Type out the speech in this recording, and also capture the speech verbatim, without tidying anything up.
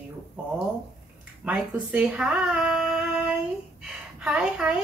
You all. Michael, say hi. Hi, hi.